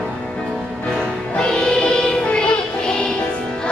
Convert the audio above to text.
We three kings.